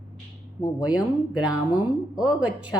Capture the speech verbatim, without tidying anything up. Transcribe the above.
मग वयम ग्रामम अगच्छामः.